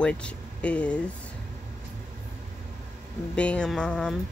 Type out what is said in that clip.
Which is being a mom.